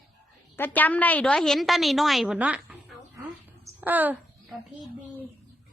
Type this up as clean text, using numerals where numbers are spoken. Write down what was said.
ก็จำได้ด้วยเห็นตานี่น้อยพุ่นเนาะเออ กับพี่บี